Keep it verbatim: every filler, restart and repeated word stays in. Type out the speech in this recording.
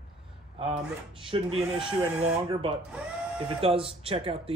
Um, it shouldn't be an issue any longer, but if it does, check out the